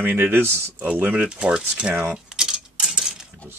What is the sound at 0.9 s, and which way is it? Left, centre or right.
Speech, right.